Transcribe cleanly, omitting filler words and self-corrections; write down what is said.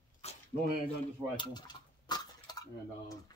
No handgun, just rifle. And